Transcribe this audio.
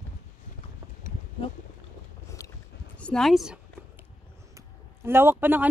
Look. It's nice. Ang lawak pa ng ano.